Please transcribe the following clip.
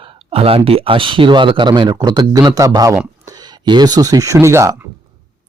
అలాంటి ఆశీర్వాదకరమైన కృతజ్ఞతా భావం యేసు శిష్యునిగా.